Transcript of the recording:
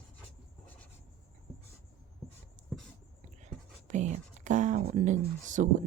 8910